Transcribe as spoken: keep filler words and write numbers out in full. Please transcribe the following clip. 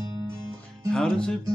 How does it